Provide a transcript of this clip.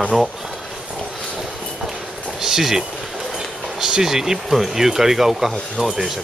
の7時1分ユーカリが丘発の電車。